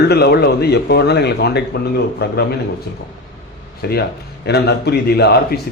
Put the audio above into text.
World லெவலில் வந்து எப்போ வேணாலும் எங்களை காண்டாக்ட் பண்ணுங்கிற ஒரு ப்ரோக்ராமே நாங்கள் வச்சுருக்கோம். சரியா? ஏன்னா நட்பு ரீதியில் ஆர்பிசி.